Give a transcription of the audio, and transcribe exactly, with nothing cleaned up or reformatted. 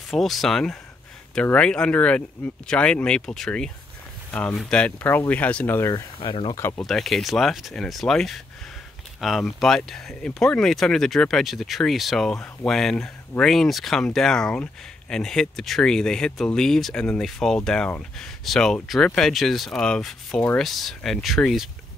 Full sun. They're right under a giant maple tree um, that probably has another, I don't know, couple decades left in its life. Um, but importantly, it's under the drip edge of the tree, so when rains come down and hit the tree, they hit the leaves and then they fall down. So drip edges of forests and trees